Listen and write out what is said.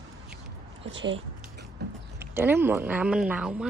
โอเค ตอนนี้หมวกน้ำมันหนาวมาก